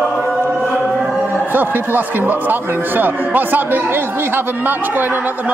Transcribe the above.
So people asking what's happening. So what's happening is we have a match going on at the